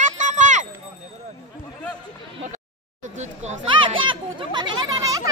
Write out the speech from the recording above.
7 number.